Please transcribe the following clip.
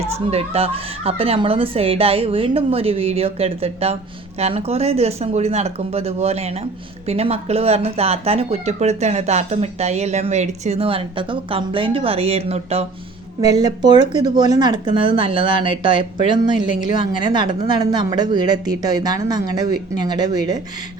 ഉണ്ട് കേട്ടോ. അപ്പം നമ്മളൊന്ന് സൈഡായി വീണ്ടും ഒരു വീഡിയോ ഒക്കെ എടുത്തിട്ടോ. കാരണം കുറേ ദിവസം കൂടി നടക്കുമ്പോൾ ഇതുപോലെയാണ്. പിന്നെ മക്കൾ പറഞ്ഞ് താത്താനെ കുറ്റപ്പെടുത്തുകയാണ്, താത്ത മിഠായി എല്ലാം മേടിച്ചെന്ന് പറഞ്ഞിട്ടൊക്കെ കംപ്ലൈൻറ്റ് പറയുമായിരുന്നു കേട്ടോ. വല്ലപ്പോഴൊക്കെ ഇതുപോലെ നടക്കുന്നത് നല്ലതാണ് കേട്ടോ. എപ്പോഴൊന്നും ഇല്ലെങ്കിലും അങ്ങനെ നടന്ന് നടന്ന് നമ്മുടെ വീടെത്തിയിട്ടോ. ഇതാണ് ഞങ്ങളുടെ വീട്.